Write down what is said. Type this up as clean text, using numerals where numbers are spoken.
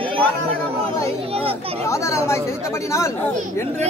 ஆதாரமாய் செலுத்தபடினால் என்று.